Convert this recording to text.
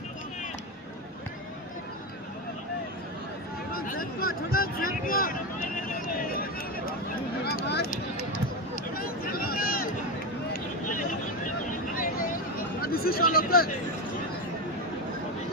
Decision, okay.